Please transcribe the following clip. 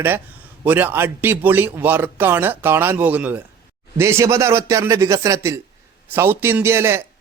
ഒരു അടിപൊളി വർക്കാണ് കാണാൻ പോകുന്നത്. ദേശീയപാത 66-ന്റെ വികസനത്തിൽ സൗത്ത് ഇന്ത്യയിലെ